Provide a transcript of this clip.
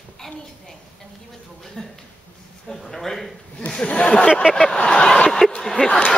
Anything, and he would believe it. Really?